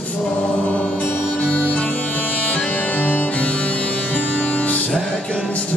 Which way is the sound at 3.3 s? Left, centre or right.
Left.